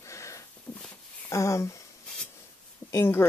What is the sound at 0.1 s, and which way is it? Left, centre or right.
Sniff, left.